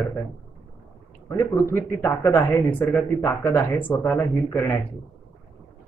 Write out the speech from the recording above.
करताय. म्हणजे पृथ्वीत ती ताकद आहे, निसर्गात ती ताकद आहे स्वतःला हील करण्याची.